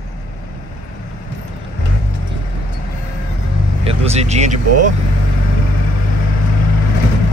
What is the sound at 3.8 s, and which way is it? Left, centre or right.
Speech, centre.